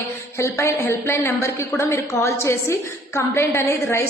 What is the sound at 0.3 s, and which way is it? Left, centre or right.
A woman's voice, left.